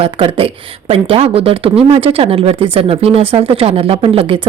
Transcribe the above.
करते, पण त्या अगोदर तुम्ही माझ्या चॅनलवरती जर नवीन असाल तर चॅनलला पण लगेच.